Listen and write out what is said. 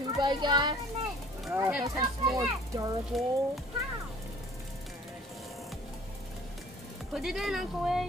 I guess. Because it's more durable. Put it in, Uncle A.